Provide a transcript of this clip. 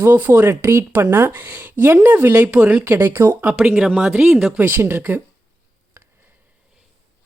SO4 treat பண்ணால் என்ன விளைபொருள் கிடைக்கும் அப்படிங்கிற மாதிரி இந்த கொஷின் இருக்குது.